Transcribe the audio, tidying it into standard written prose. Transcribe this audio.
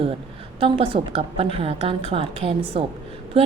ด ต้องประสบกับปัญหาการขาดแคลนศพเพื่อ